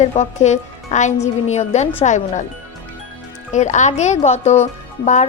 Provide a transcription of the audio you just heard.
পক্ষে আইনজীবী নিয়োগ দেন ট্রাইব্যুনাল। এর আগে গত 12